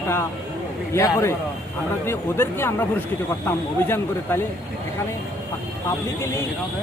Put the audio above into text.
ইয়া করে আমরা যদি ওদেরকে আমরা পুরস্কৃত করতাম অভিযান করে, তাহলে এখানে পাবলিকলি।